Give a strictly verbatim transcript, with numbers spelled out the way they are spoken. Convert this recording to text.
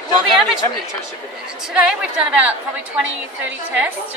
Well, the average How many tests have you done? Today we've done about probably twenty, thirty tests.